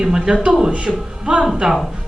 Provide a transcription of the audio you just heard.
Для того, щоб вам там.